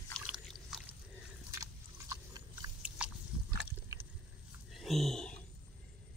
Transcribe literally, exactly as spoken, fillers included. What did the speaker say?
นี่